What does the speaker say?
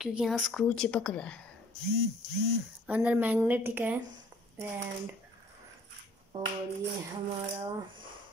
क्योंकि यहाँ स्क्रू चिपक रहा है, अंदर मैग्नेटिक है। एंड और ये हमारा।